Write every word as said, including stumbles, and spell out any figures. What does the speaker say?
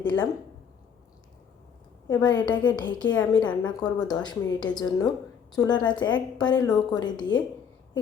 দিলাম। এবার এটাকে ঢেকে আমি রান্না করব দশ মিনিটের জন্য, চুলার আঁচ একবারে লো করে দিয়ে।